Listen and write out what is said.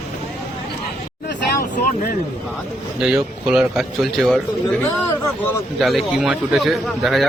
যাই হোক, খোলার কাজ চলছে। এবার দেখি জালে কি মাছ উঠেছে, দেখা যাক।